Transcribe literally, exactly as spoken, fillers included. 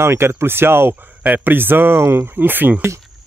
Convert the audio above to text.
Inquérito policial, é, prisão, enfim.